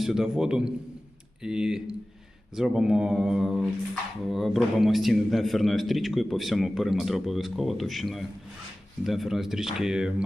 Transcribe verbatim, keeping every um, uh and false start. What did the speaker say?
Сюди воду і зробимо, обробимо стіни демпферною стрічкою по всьому периметру обов'язково, товщиною демпферної стрічки.